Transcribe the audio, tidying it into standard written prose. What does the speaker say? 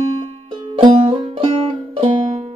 (no speech)